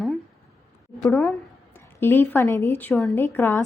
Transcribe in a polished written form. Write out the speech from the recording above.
ఇప్పుడు లీఫ్ అనేది చూడండి, క్రాస్.